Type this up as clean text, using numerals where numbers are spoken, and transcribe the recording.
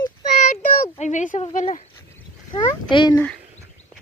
Padog. Ay, may isa pa pala. Ha? Ayun na.